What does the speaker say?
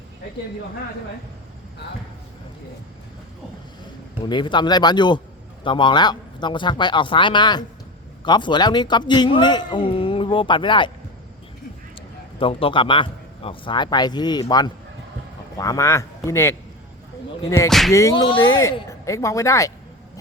ไอเกมทีละ5ใช่ไหม ตรงนี้พี่ต้อมได้บอลอยู่ต้อมมองแล้วพี่ต้อมก็ชักไปออกซ้ายมา ก๊อฟสวยแล้วนี่ก๊อฟยิงนี่โอ้โหโบปัดไม่ได้ ตรงตัวกลับมา ออกซ้ายไปที่บอล ออกขวามาพี่เนก พี่เนกยิงลูกนี้ เอ็กซ์บล็อกไม่ได้